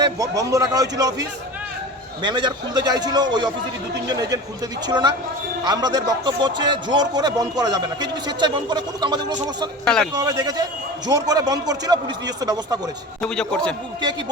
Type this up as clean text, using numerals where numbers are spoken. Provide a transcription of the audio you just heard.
বন্ধ রাখা হয়েছিল অফিস, ম্যানেজার খুলতে চাইছিল, ওই অফিসেরই দু তিনজন এজেন্ট খুলতে দিচ্ছিল না। আমাদের বক্তব্য হচ্ছে জোর করে বন্ধ করা যাবে না। কেউ যদি স্বেচ্ছায় বন্ধ করে করুক, আমাদের কোনো সমস্যা নেই। ভাবে দেখেছে জোর করে বন্ধ করছিল, পুলিশ নিজস্ব ব্যবস্থা করেছে। অভিযোগ করছে। কে কি?